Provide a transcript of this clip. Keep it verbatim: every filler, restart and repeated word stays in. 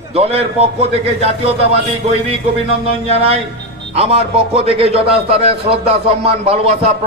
দলের পক্ষ থেকে জাতীয়তাবাদী গৈরিক অভিনন্দন জানাই। আমার পক্ষ থেকে যথাস্থানে শ্রদ্ধা, সম্মান, ভালোবাসা।